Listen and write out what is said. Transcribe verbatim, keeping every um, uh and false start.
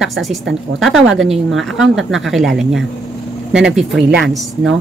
Tax assistant ko, tatawagan niya yung mga accountant na kakilala niya na nagpi-freelance, no?